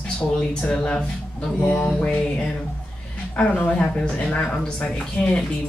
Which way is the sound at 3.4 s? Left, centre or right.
Left.